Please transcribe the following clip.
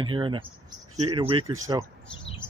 Here in a week or so.